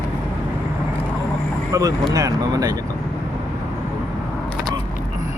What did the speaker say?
มาเบิ่งผลงานว่ามันได้จัก